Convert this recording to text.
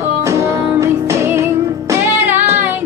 Only thing that I